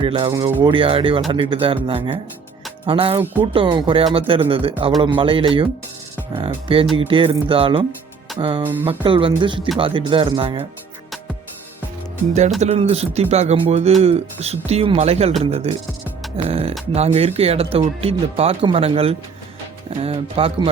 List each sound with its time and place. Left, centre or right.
0.0 s speech: right
8.6 s speech: centre
8.9 s speech: right
12.5 s speech: right